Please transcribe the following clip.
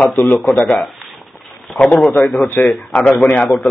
৭৮ লক্ষ টাকা। খবর প্রচারিত হচ্ছে আকাশবাণী আগরতলা।